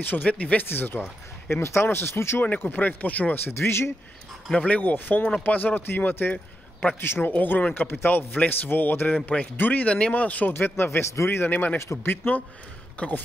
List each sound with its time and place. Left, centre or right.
0.0 s speech: left
0.7 s a man's voice: left
1.5 s speech: left
2.6 s speech: left
3.4 s speech: left
4.6 s speech: left
7.0 s a man's voice: left
9.8 s speech: left
10.1 s speech: left
10.5 s a man's voice: left
11.4 s speech: left
11.9 s a man's voice: left
13.0 s speech: left